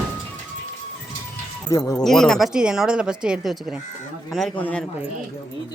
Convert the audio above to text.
இது நான் first என்னோடதுல first எடுத்து வச்சுக்கிறேன். அந்த வரைக்கும் கொஞ்ச நேரம் போய்.